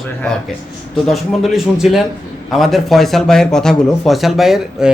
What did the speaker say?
হ্যাঁ। ওকে, তো দর্শক মণ্ডলী শুনছিলেন আমাদের ফয়সাল ভাইয়ের কথাগুলো। ফয়সাল ভাইয়ের